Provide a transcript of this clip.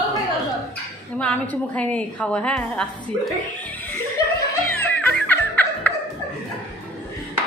আমি চুমু খাইনি, খাবো। হ্যাঁ আসছি।